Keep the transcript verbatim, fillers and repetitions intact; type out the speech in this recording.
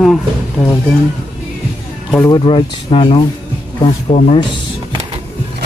Tawag doon, Hollywood Rides na ano, Transformers.